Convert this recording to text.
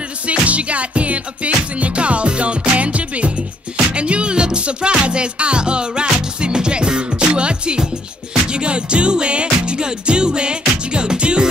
To 6, you got in a fix and you called on Angie B. And you looked surprised as I arrived to see me dressed to a T. You go do it, you go do it, you go do.